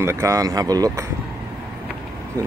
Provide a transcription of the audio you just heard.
The car and have a look.